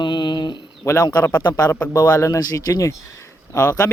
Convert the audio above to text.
Wala akong karapatan para pagbawalan ng sitio nyo eh. Kami.